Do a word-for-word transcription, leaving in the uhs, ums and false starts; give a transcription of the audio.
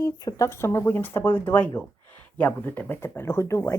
Так що ми будемо з тобою вдвоєм. Я буду тебе тепер годувати.